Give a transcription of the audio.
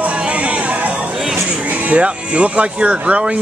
Yeah, you look like you're a growing